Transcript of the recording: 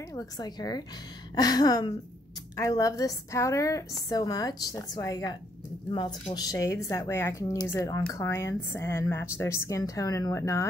It looks like her. I love this powder so much. That's why I got multiple shades. That way I can use it on clients and match their skin tone and whatnot.